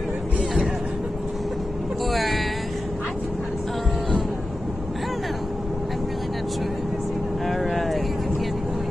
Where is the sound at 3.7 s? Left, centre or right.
Centre.